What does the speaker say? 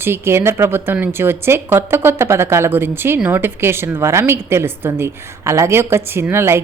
కేంద్ర ప్రభుత్వం నుంచి వచ్చే కొత్త కొత్త పథకాల గురించి నోటిఫికేషన్ ద్వారా మీకు తెలుస్తుంది. అలాగే ఒక చిన్న లైక్.